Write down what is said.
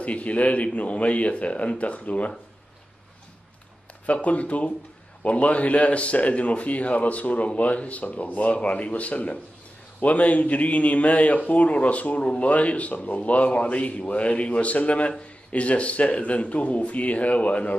هلال بن أمية أن تخدمه؟ فقلت: والله لا أستأذن فيها رسول الله صلى الله عليه وسلم، وما يدريني ما يقول رسول الله صلى الله عليه وآله وسلم إذا استأذنته فيها وأنا.